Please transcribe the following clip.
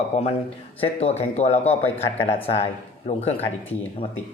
พอมันเซ็ตตัวแข็งตัวเราก็ไปขัดกระดาษทรายลงเครื่องขัดอีกทีแล้วมาติด